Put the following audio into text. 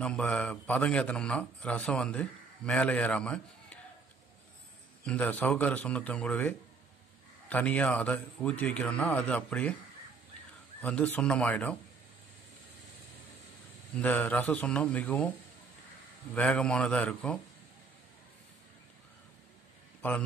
நம்ம பதம் ஏற்றினோம்னா ரசம் வந்து மேலே ஏறாமல் இந்த சவுக்கார சுண்ணத்தும் கூடவே தனியாக அதை ஊற்றி வைக்கிறோம்னா அது அப்படியே வந்து சுண்ணமாயிடும். இந்த ரச சுண்ணம் மிகவும் வேகமானதாக இருக்கும். பல.